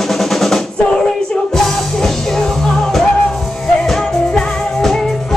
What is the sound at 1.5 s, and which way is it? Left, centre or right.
Music, centre.